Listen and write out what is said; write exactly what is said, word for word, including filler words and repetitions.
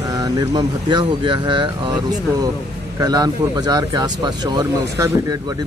निर्मम हत्या हो गया है और उसको कैलानपुर बाजार के आसपास चौर में उसका भी डेड बॉडी।